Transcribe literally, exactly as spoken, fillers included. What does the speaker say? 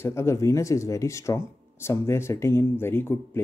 अगर Venus is very strong, somewhere sitting in very good place.